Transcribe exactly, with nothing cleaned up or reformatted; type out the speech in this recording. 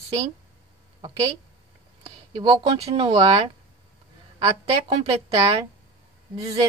Assim, ok? E vou continuar até completar